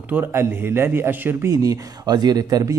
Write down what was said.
الدكتور الهلالي الشربيني وزير التربية.